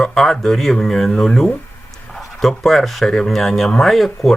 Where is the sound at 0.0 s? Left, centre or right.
Centre.